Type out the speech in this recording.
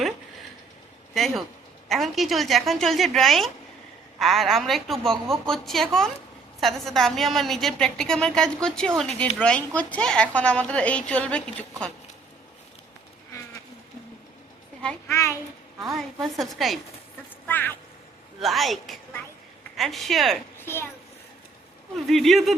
যাই হোক, এখন কি চলছে? এখন চলছে ড্রয়িং, আর আমরা একটু বকবক করছি এখন। সাথে সাথে আমি আমার নিজের প্র্যাকটিকামের কাজ করছি, ও নিজে ড্রয়িং করছে। এখন আমাদের এই চলবে কিছুক্ষণ। Hi. Hi. Hi, subscribe. Subscribe. Like. Like. And share. Share. Video তো।